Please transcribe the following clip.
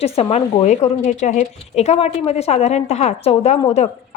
समान गोळे करून घ्यायचे आहेत. एका वाटीमध्ये साधारणतः 14 मोदक.